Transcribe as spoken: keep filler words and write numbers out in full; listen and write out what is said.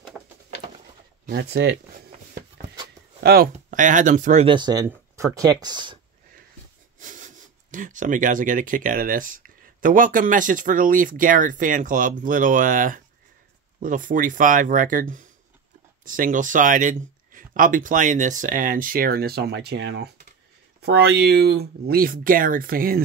That's it. Oh, I had them throw this in for kicks. Some of you guys will get a kick out of this. The welcome message for the Leif Garrett fan club. Little, uh, little forty-five record. Single-sided. I'll be playing this and sharing this on my channel. For all you Leif Garrett fans.